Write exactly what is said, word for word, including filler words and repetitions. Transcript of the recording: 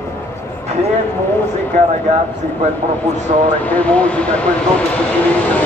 Che musica ragazzi quel propulsore, che musica quel dodici cilindri.